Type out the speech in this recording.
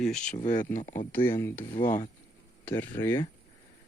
Кліщ видно 1, 2, 3.